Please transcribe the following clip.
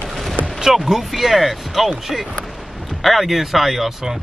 Your goofy ass. Oh shit. I got to get inside, you all, so.